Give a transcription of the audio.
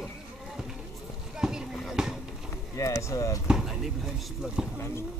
Yeah, it's a Nebelheim's flood.